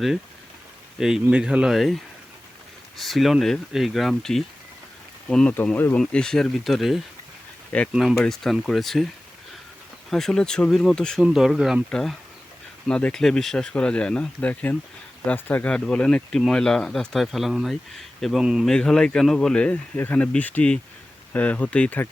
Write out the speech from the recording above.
এই মেঘালয় সিলনের এই গ্রামটি অন্যতম এবং এশিয়ার ভিতরে এক নাম্বার স্থান করেছে। আসলে ছবির মতো সুন্দর গ্রামটা, না দেখলে বিশ্বাস করা যায় না। দেখেন রাস্তাঘাট বলেন, একটি ময়লা রাস্তায় ফেলানো নাই। এবং মেঘালয় কেন বলে, এখানে বৃষ্টি হতেই থাকে।